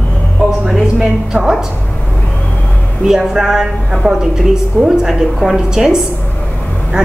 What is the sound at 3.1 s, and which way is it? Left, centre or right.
A woman's voice, centre.